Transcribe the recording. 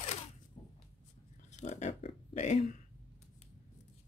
So everybody.